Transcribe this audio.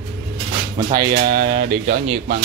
Mình thay điện trở nhiệt bằng.